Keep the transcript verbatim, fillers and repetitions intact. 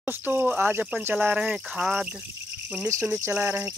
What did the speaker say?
दोस्तों आज अपन चला रहे हैं खाद उन्नीस उन्नीस चला रहे हैं।